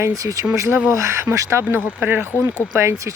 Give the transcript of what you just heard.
Пенсію, чи, можливо, масштабного перерахунку пенсії.